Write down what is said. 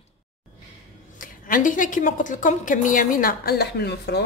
عندي هنا كما قلت لكم كمية من اللحم المفروم.